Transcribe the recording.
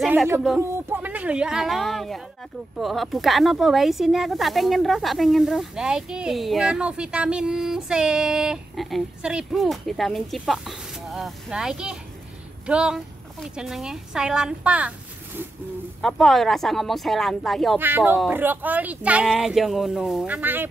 Mbak Gemblong. Kerupuk meneh lho ya Allah. Ya Allah, kerupuk. Bukaan apa wae isine, aku tak pengen roh, tak pengen roh. Lah iki nganu vitamin C 1000. Vitamin cipok. Heeh. Lah iki dong, apa jenenge? Sailanpa. Apa rasa ngomong Sailanpa iki apa? Nganu brokoli cai. Nah, ya ngono. Anake.